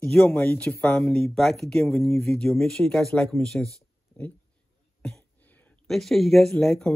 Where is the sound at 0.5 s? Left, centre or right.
Left.